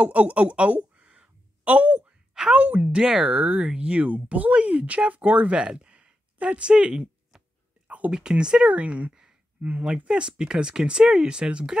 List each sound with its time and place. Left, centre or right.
0.0 s a sound: right
2.5 s speech: right
8.1 s speech: centre